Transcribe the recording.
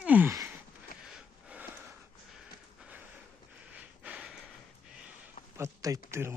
Pattai.